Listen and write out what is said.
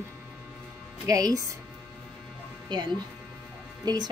Guys. Ayan. Laser.